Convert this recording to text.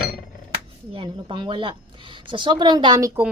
Yan, ano pang wala. Sa sobrang dami kong